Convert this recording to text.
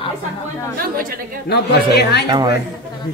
No, por 10 años, pues.